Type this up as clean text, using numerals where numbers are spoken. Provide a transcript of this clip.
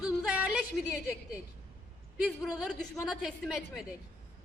Yurdumuza yerleş mi diyecektik? Biz buraları düşmana teslim etmedik.